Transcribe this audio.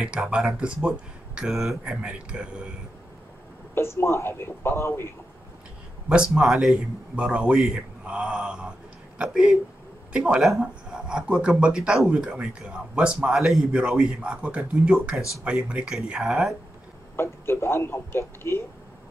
Barang tersebut ke Amerika. بس ما عليه براويهم. Bas ma alaihim barawihim. Ha. Tapi tengoklah, aku akan bagi tahu dekat mereka. Bas ma alaihi birawihim. Aku akan tunjukkan supaya mereka lihat. بكتب عنهم تقييم.